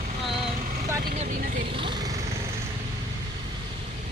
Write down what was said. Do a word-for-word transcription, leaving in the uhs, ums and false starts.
பார்த்தீங்க அப்படின்னா தெரியும்.